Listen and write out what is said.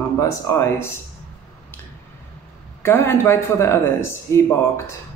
Mamba's eyes. "Go and wait for the others," he barked.